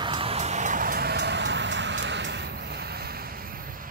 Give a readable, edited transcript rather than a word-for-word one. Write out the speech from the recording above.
(no speech)